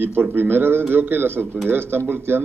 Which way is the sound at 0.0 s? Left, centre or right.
Right.